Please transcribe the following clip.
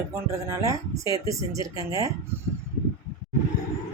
இருக்குன்றதுனால சேர்த்து செஞ்சுருக்கேங்க.